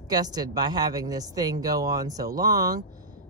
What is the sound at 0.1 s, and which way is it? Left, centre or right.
Speech, centre.